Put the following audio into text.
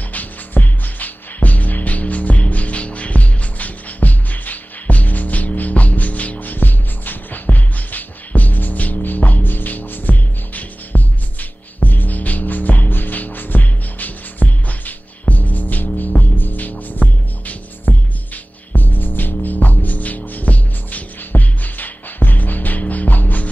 (no speech)